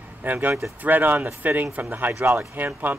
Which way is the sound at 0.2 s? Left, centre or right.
Right.